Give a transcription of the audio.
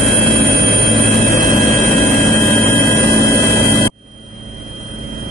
(no speech)